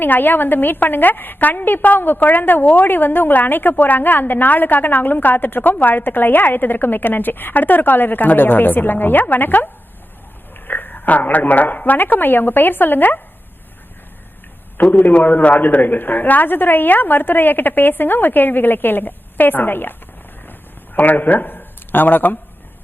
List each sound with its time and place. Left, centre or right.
0.0 s a woman's voice: left
10.7 s a woman's voice: left
14.8 s a woman's voice: left
20.5 s a sound: left